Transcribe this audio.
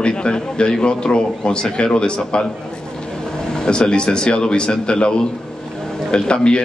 Ahorita ya llegó otro consejero de SAPAL, es el licenciado Vicente Laúd. Él también.